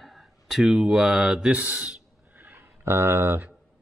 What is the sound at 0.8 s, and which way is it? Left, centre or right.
Speech, centre.